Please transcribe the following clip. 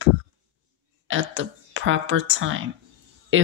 at the proper time.